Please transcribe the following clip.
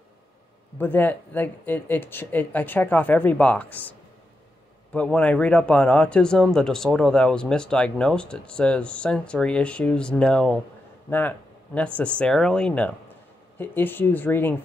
But that, like, I check off every box. But when I read up on autism, the disorder that was misdiagnosed, it says sensory issues, no. Not necessarily, no. Issues reading.